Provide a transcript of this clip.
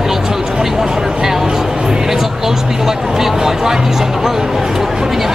It'll tow 2,100 pounds, and it's a low-speed electric vehicle. I drive these on the road. We're putting them